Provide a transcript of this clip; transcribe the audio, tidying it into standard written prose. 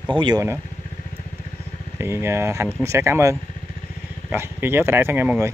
Có hú dừa nữa. Thì Thành cũng sẽ cảm ơn. Rồi video tại đây thôi nha mọi người.